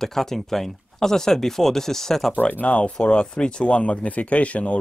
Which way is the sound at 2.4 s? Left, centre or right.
Left.